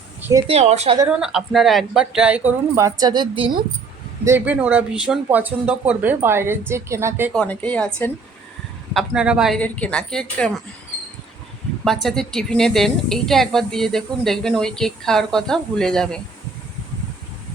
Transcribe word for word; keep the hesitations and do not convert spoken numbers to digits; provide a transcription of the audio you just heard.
খেতে অসাধারণ, আপনারা একবার ট্রাই করুন, বাচ্চাদের দিন, দেখবেন ওরা ভীষণ পছন্দ করবে। বাইরের যে কেনা কেক, অনেকেই আছেন আপনারা বাইরের কেনা কেক বাচ্চাদের টিফিনে দেন, এইটা একবার দিয়ে দেখুন, দেখবেন ওই কেক খাওয়ার কথা ভুলে যাবে।